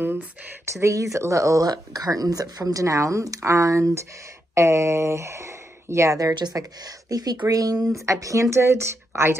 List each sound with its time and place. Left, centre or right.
0.0 s a sound: right
0.7 s speech: right
6.3 s speech: right